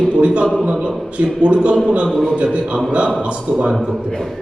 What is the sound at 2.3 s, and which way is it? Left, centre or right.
Speech, right.